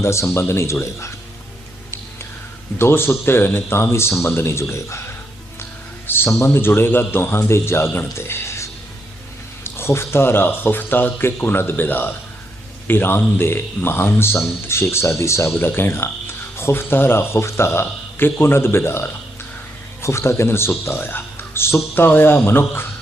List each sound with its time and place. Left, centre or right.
0.0 s speech: left
2.7 s speech: left